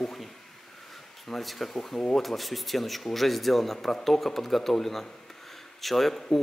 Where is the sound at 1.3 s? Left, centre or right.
Centre.